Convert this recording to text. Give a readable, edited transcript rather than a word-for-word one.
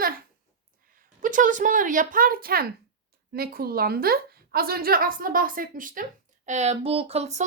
Bu çalışmaları yaparken ne kullandı? Az önce aslında bahsetmiştim. Bu kalıtsal